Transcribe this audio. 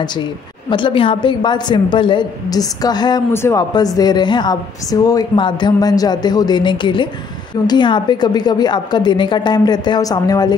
चाहिए। मतलब यहाँ पे एक बात सिंपल है, जिसका है हम उसे वापस दे रहे हैं, आपसे वो एक माध्यम बन जाते हो देने के लिए, क्योंकि यहाँ पे कभी कभी आपका देने का टाइम रहता है और सामने वाले।